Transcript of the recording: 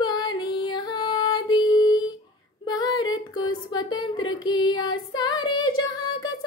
कुर्बानियाँ दी, भारत को स्वतंत्र किया, सारे जहां का।